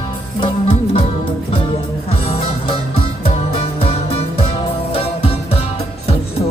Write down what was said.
นั้นอยู่เคียงข้าง สุด